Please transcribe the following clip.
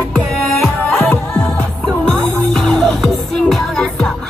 So what? 신경 안 써.